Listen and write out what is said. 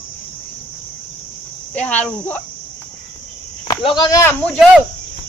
એ હારું હો. લો કાકા, હું જાઉં.